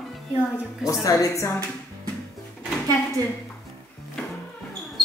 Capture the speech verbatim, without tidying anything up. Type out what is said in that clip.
Jól vagyok, köszönöm. Osztálylétszám? Kettő.